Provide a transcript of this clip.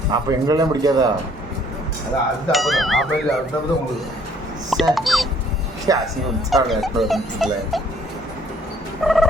அப்போ எங்களெல்லாம் பிடிக்காதா? அதான் அடுத்த அப்போ தான் ஆப்பையில் அடுத்த தான் உங்களுக்கு. சார், அசிங்கம் ஒரு நிமிஷத்துல.